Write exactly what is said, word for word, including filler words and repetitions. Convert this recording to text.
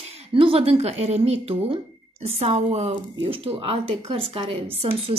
Nu văd încă Eremitul sau, eu știu, alte cărți care să-mi susțină.